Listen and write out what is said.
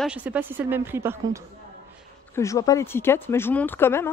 Là, je sais pas si c'est le même prix par contre. Parce que je vois pas l'étiquette, mais je vous montre quand même. Hein.